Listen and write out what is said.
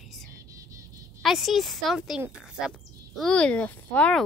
I see something up. Ooh, it's far.